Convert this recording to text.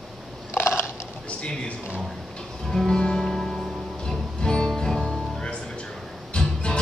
The steamy is a loner. The rest of it, your honor.